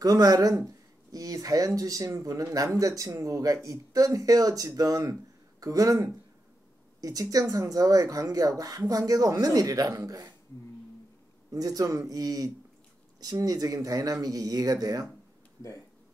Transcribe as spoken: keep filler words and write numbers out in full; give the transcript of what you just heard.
그 말은 이 사연 주신 분은 남자친구가 있던 헤어지던 그거는 이 직장 상사와의 관계하고 아무 관계가 없는 일이라는 거예요. 음. 이제 좀 이 심리적인 다이나믹이 이해가 돼요? 네.